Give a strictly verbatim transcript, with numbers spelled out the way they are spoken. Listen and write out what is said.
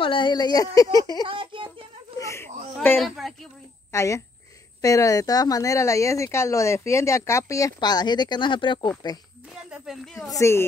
Pero, por aquí, por aquí. Allá. Pero de todas maneras la Jessica lo defiende a capa y espada, así de que no se preocupe. Bien defendido. Sí.